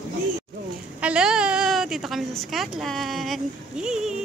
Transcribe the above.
Hello! Dito kami sa Scotland. Yay!